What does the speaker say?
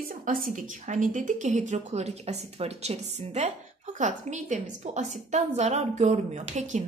Bizim asidik. Hani dedik ya hidroklorik asit var içerisinde. Fakat midemiz bu asitten zarar görmüyor. Peki.